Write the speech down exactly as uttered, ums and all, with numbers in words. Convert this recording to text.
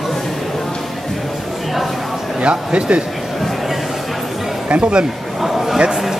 Ja, richtig. Kein Problem. Jetzt.